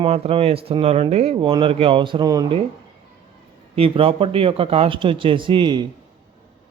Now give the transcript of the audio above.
మాత్రమే ఇస్తున్నారండి. ఓనర్కి అవసరం ఉండి. ఈ ప్రాపర్టీ యొక్క కాస్ట్ వచ్చేసి